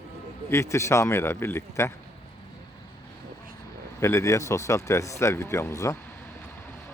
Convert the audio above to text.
İhtişamıyla birlikte belediye sosyal tesisler videomuzu.